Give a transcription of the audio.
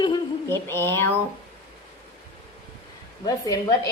เจ็บแอว เบิดเส้นเบิด